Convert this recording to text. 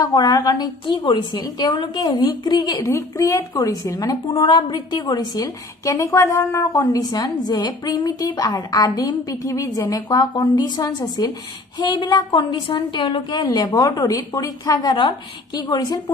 কৰাৰ কাৰণে কি কৰিছিল? তেওঁলোকে ৰিক্ৰিয়েট কৰিছিল, মানে পুনৰাবৃত্তি কৰিছিল। কেনেকুৱা ধৰণৰ কণ্ডিশ্যন যে প্ৰিমিটিভ আৰ্থ, আদিম পৃথিৱীত যেনেকুৱা কণ্ডিশ্যনছ আছিল, সেইবিলাক কণ্ডিশ্যন তেওঁলোকে লেবৰেটৰীত, পৰীক্ষাগাৰত কি কৰিছিল?